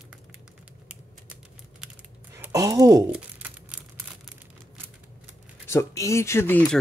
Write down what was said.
Oh! So each of these are